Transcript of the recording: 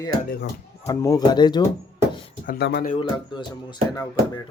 આ દેખો, અને હું ઘરે છું અને તમને એવું લાગતું હશે હું શેના ઉપર બેઠો.